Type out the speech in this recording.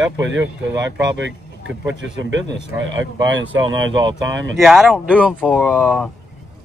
Up with you because I probably could put you some business. I buy and sell knives all the time. And Yeah, I don't do them for.